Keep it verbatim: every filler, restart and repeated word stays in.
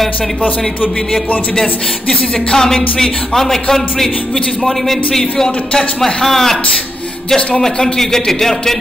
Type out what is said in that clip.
Any person, it would be mere coincidence. This is a commentary on my country, which is monumentary. If you want to touch my heart, just love my country, you get a direct.